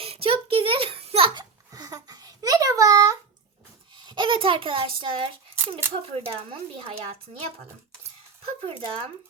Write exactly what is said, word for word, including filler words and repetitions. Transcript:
Çok güzel. Merhaba. Evet arkadaşlar. Şimdi Papırdam'ın bir hayatını yapalım. Papırdam.